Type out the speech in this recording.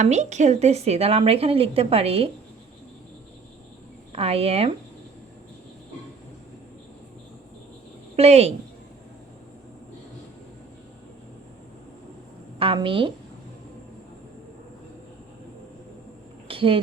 আমি খেলতেছি। তাহলে আমরা এখানে লিখতে পারি I am playing, আমি।